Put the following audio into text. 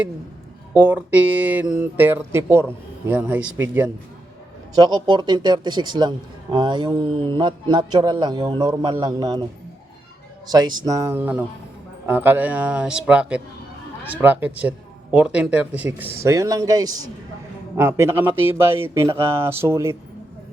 1434. Yan, high speed yan. So ako 1436 lang. Yung natural lang, yung normal lang na ano size ng ano sprocket set 1436. So yun lang guys. Pinakamatibay, pinakasulit.